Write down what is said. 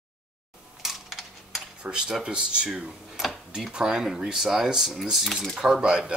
First step is to deprime and resize, and this is using the carbide